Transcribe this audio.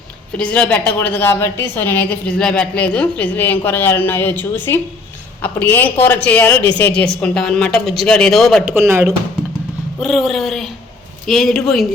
ఫ్రిడ్జ్లో పెట్టకూడదు కాబట్టి సో నేనైతే ఫ్రిడ్జ్లో పెట్టలేదు. ఫ్రిడ్జ్లో ఏం కూరగాయలు ఉన్నాయో చూసి అప్పుడు ఏం కూర చేయాలో డిసైడ్ చేసుకుంటాం అనమాట. బుజ్జిగాడు ఏదో పట్టుకున్నాడు. ఉర్రే ఉర్రే ఉర్రే, ఏది పోయింది.